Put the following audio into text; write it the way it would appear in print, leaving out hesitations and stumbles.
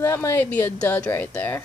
That might be a dud right there.